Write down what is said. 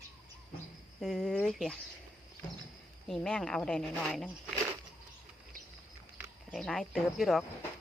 เอ้ยเพีย นี่แม่งเอาได้หน่อยๆนึง ได้หลายเติบอยู่ดอก